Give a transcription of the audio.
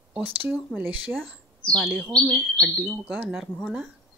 Osteomalacia, बालिगों में हड्डियों का नर्म होना।